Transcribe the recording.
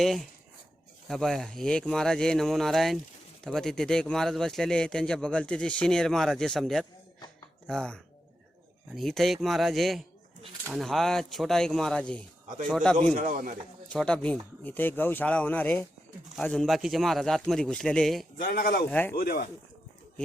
हे बघा, हे एक महाराज आहे, नमो नारायण. तर बा तिथे एक महाराज बसलेले आहे, त्यांच्या बगल तिथे सिनियर महाराज आहे समध्यात. हा, आणि इथं एक महाराज आहे आणि हा छोटा एक महाराज आहे. छोटा भीम. होणार आहे. छोटा भीम. इथे एक गौशाळा होणार आहे. अजून बाकीचे महाराज आतमध्ये घुसलेले आहे. जाळ नका लावू. काय? हो देवा.